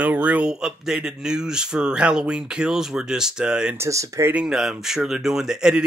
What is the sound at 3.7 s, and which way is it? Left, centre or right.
Speech, right.